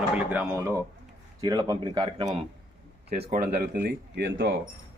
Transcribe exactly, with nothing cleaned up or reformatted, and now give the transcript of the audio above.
పల్లి గ్రామంలో చీరల పంపిణీ కార్యక్రమం చేసుకోవడం జరుగుతుంది. ఇది ఎంతో.